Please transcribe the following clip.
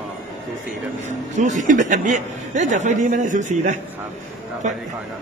สูสีแบบนี้ สูสีแบบนี้เอ๊ะแต่ไฟต์นี้ไม่ได้สูสีนะ ครับก็ไปก่อนก็